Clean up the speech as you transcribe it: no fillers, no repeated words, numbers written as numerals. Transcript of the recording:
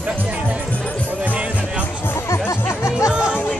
Or they handing out. That's.